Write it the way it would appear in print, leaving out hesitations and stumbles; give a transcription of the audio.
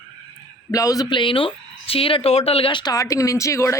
Blouse plain, చీర టోటల్గా starting నుంచి కూడా.